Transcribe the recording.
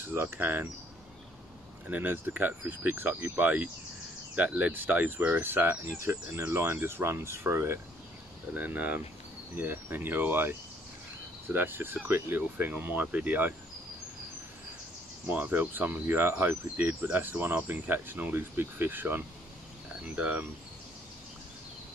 As I can, and then as the catfish picks up your bait, that lead stays where it's at, and the line just runs through it, and then yeah, then you're away. So that's just a quick little thing on my video. Might have helped some of you out, hope it did, but that's the one I've been catching all these big fish on, and.